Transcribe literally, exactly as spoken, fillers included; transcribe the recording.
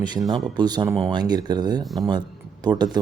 Machine தான் இப்போ புதுசாக நம்ம வாங்கியிருக்கிறது. நம்ம தோட்டத்து.